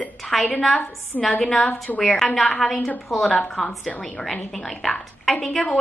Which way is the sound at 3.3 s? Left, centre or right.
Left.